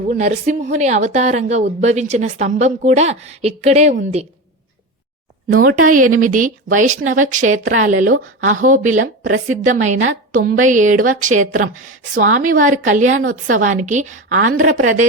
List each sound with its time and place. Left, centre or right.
0.1 s a woman's voice: right
5.6 s a woman's voice: right